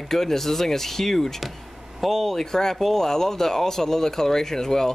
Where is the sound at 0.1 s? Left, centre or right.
Centre.